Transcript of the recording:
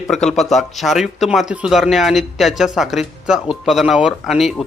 प्रकल्पाचा क्षारयुक्त माती सुधारणे आणि त्याच्या साखरेच्या उत्पादनावर आणि.